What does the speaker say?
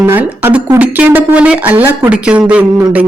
എന്നാൽ അത് കുടിക്കേണ്ട പോലെ അല്ല കുടിക്കുന്നത് എന്നുണ്ടെങ്കിൽ.